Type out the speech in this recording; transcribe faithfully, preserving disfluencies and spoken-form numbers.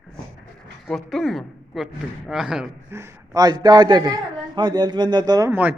Korktun mu? Korktun. Haydi daha devam. Haydi eldivenleri de alalım haydi.